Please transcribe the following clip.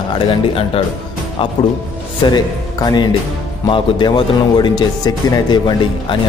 అడగండి అంటాడు. అప్పుడు సరే కానివ్వండి, మాకు దేవతలను ఓడించే శక్తిని అయితే ఇవ్వండి అని.